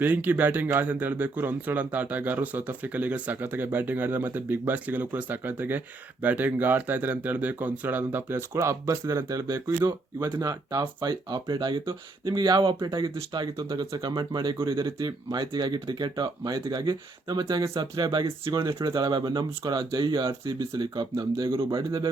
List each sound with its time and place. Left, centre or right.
0.0 s speech: right
9.3 s speech: right
18.5 s speech: right
18.9 s speech: right
21.7 s speech: right